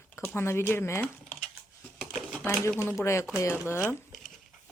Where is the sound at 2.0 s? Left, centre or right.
Centre.